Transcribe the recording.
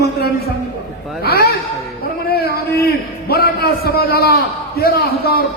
मंत्र्यांनी सांगितलं काय? तर म्हणे आम्ही मराठा समाजाला 13,000.